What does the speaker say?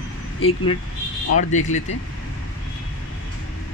एक मिनट और देख लेते हैं।